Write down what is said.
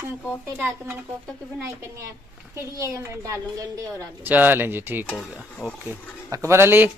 कोफ्ते डाल के मैंने कोफ्तों की भुनाई करनी है, फिर ये मैं डालूंगी अंडे और आलू। चलें जी, ठीक हो गया, ओके। अकबर अली।